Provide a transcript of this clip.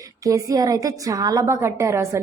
కేసీఆర్ అయితే చాలా బాగా కట్టారు అసలు.